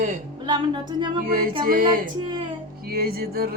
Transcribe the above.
বলে আমার নতুন জামা পরে কেমন লাগছে? কি হয়েছে তোর?